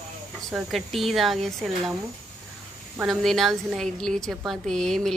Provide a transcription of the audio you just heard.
So ఇక్కడ tea తాగేసి వెళ్దాము. మనం తినాల్సిన ఇడ్లీ చపాతీ ఏమి.